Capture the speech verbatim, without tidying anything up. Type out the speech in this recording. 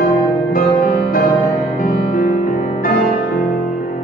(no speech)